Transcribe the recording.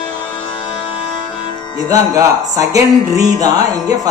இதுதான் கா. செகண்ட் ரீ தான் இங்க.